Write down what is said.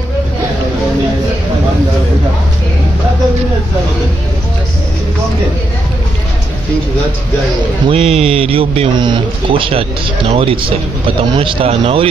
Mwi любим кушать на улице, потому что на улице.